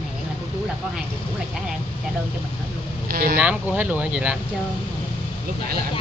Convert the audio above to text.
Hẹn là cô chú là có hàng thì đủ là trả hàng trả đơn cho mình hết luôn. Cái nám cũng hết luôn hả chị Lan? Trơn. Lúc nãy là anh.